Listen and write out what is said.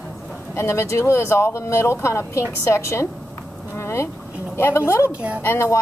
And the medulla is all the middle kind of pink section. All right. You have a little, and the